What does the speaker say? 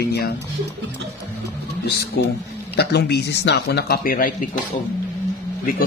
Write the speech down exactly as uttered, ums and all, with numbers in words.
Niya. Diyos ko. Tatlong beses na ako na-copyright because of because.